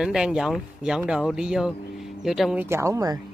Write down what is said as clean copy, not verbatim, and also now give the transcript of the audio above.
Nó đang dọn dọn đồ đi vô vô trong cái chỗ mà.